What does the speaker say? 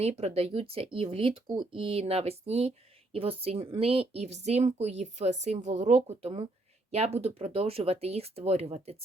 Продаються і влітку, і навесні, і восени, і взимку, і в символ року, тому я буду продовжувати їх створювати.